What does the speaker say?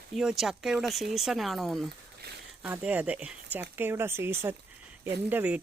അയ്യോ, ചക്കയുടെ സീസണാണോ എന്ന്. അതെ അതെ, ചക്കയുടെ സീസൺ എന്റെ വീട്ടിൽ.